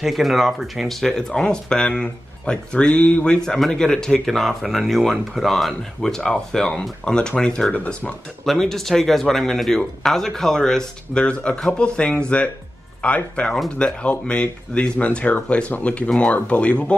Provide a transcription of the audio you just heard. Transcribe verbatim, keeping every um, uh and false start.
Taken it off or changed it. It's almost been like three weeks. I'm gonna get it taken off and a new one put on, which I'll film on the twenty-third of this month. Let me just tell you guys what I'm gonna do. As a colorist, there's a couple things that I found that help make these men's hair replacement look even more believable.